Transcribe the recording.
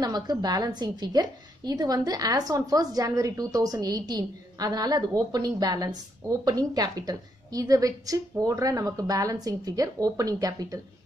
நமக்கு balancing figure. இது வந்து as on 1st January 2018, அதனால அது opening balance, opening capital. இதை வச்சு போடுற நமக்கு balancing figure opening capital.